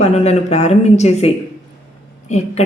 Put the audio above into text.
పనులను ప్రారంభించేసేయి. ఎక్కడ